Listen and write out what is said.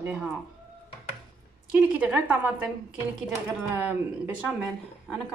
عليها. كاين اللي كيدير غير طماطم، كاين اللي كيدير غير بيشاميل. أنا.